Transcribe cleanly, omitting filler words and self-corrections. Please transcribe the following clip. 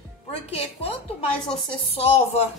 Porque quanto mais você sova